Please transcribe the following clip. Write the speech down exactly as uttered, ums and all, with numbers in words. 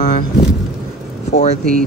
For the